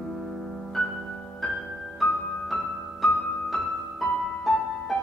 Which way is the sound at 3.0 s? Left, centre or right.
Centre.